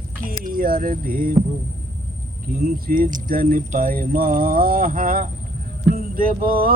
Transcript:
কি আর দেব কিঞ্চিত পায় মহা দেব।